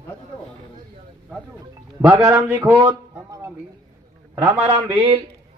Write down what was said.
बागाराम जी Khot, Ramaram Bhil.